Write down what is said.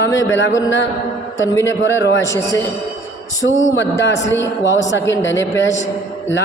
বেলাগুন্না, তনবিনের পরে র এসেছে। সু মাদ্দা আসলি, ওয়াও সাকিন ডানে পেশ।